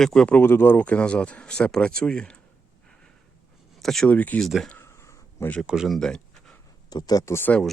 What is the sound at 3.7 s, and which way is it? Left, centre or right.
Speech, centre.